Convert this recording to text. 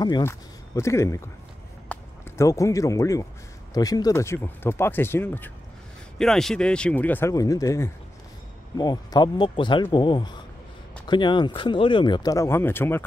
하면 어떻게 됩니까? 더 궁지로 몰리고 더 힘들어지고 더 빡세지는 거죠. 이러한 시대에 지금 우리가 살고 있는데 뭐 밥 먹고 살고 그냥 큰 어려움이 없다라고 하면 정말.